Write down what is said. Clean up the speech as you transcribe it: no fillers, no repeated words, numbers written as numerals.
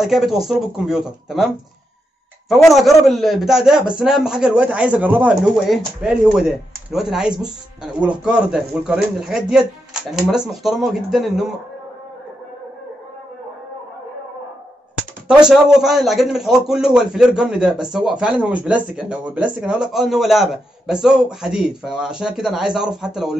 كده بتوصله بالكمبيوتر، تمام. فهو أنا هجرب البتاع ده، بس أنا اهم حاجة دلوقتي عايز أجربها اللي هو إيه بالي هو ده دلوقتي. أنا عايز بص أنا والكار ده والكارين الحاجات ديت، يعني هم ناس محترمه جدا ان هم. طبعا يا شباب هو فعلا اللي عجبني من الحوار كله هو ال flare gun ده، بس هو فعلا هو مش بلاستيك، يعني لو بلاستيك أنا هقول لك ان هو لعبه، بس هو حديد، فعشان كده أنا عايز اعرف حتى لو.